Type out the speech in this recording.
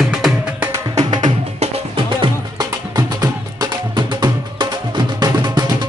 (no speech)